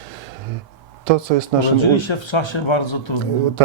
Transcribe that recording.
To, co jest naszym... Urodzili się w czasie bardzo trudnym.